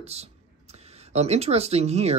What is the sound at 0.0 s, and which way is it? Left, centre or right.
Speech, right.